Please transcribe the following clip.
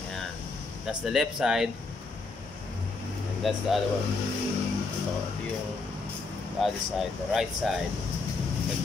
Ayan. That's the left side. And that's the other one. So, ito yung the other side, the right side.